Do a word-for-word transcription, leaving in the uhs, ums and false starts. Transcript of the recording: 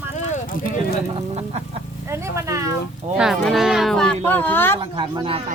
อันนี้มะนาว ค่ะมะนาว พอดีเลยที่นี่กำลังขาดมะนาว.